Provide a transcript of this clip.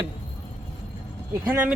এখানে আমি।